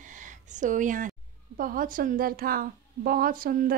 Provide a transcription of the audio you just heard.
सो यहाँ बहुत सुंदर था, बहुत सुंदर।